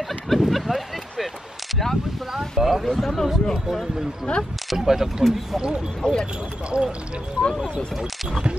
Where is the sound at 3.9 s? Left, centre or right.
Centre.